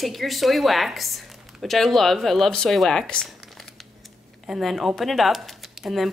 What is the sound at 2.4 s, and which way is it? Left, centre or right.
Speech, centre.